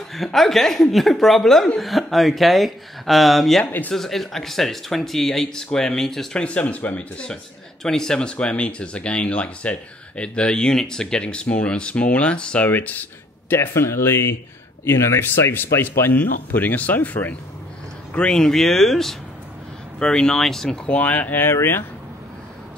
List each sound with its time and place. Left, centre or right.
0.1 s speech: centre
12.6 s speech: left
13.5 s speech: left
18.1 s speech: centre; by 21.8 s left